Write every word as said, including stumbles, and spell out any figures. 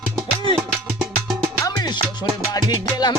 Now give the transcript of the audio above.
আমি শ্বশুর বাড়ি গেলাম।